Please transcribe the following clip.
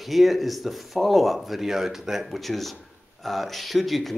Here is the follow-up video to that, which is should you